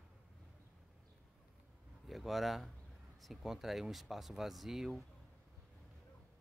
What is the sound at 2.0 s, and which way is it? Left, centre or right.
Speech, centre.